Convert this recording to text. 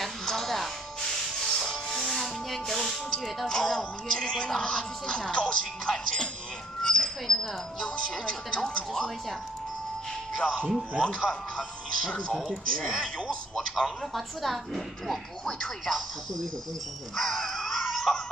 挺高的。因为他明天给我数据，到时候让我们约那个让他去现场。高兴看见你。退那个，游学者跟他周卓说一下。让我看看你是否学有所成。是华处的。我不会退让的。他做了一口东西。